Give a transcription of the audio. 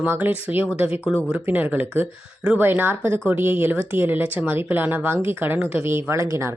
மகளிர் சுய உதவிக்குழு உறுப்பினர்களுக்கு ரூபாய் 40 கோடியே 77 லட்சம் மதிப்பிலான வங்கி கடனுதவியை வழங்கினார்.